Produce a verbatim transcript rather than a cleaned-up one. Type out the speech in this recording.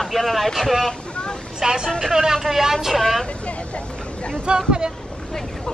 边的来车，小心车辆，注意安全。有车，快点。